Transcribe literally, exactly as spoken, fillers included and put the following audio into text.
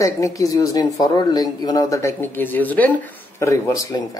Technique is used in forward link, even of the technique is used in reverse link.